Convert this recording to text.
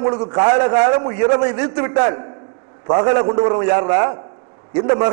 உங்களுக்கு காலகாலம் இரவை விதித்து விட்டால் பகலை கொண்டு வர்றவன் யாரா? எந்த?